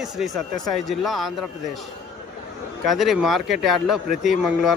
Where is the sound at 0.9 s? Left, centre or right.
Centre.